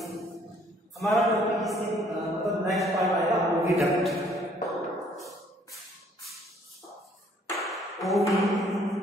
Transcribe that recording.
हमारा टॉपिक इसके मतलब नेक्स्ट पार्ट आएगा ओविडक्ट।